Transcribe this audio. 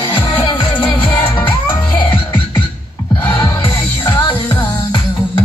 어딜 가도.